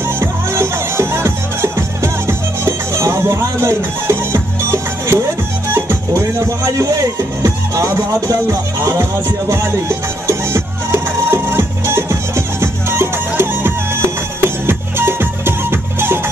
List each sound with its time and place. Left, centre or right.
0.0 s music: right
5.7 s speech: right
8.3 s speech: right
9.5 s music: right